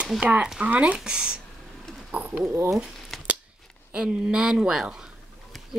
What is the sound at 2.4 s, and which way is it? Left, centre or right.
Speech, right.